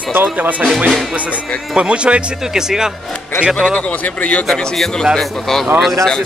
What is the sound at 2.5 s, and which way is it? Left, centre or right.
Speech, centre.